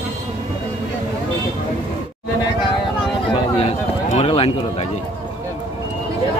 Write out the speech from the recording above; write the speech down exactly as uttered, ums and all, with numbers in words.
আমার লাইন করে দাঁড়িয়ে।